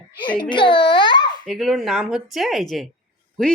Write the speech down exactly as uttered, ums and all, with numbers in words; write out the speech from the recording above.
তো এগুলো এগুলোর নাম হচ্ছে এই যে।